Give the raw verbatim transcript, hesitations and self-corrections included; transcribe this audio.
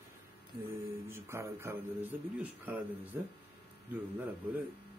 Ee, bizim Kara, Karadeniz'de biliyorsun, Karadeniz'de düğünler böyle.